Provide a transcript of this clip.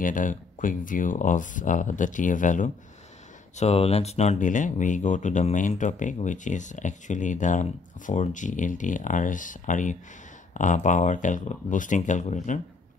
Get a quick view of the TA value. So let's not delay, we go to the main topic, which is actually the 4G LTE RSRE power boosting calculator.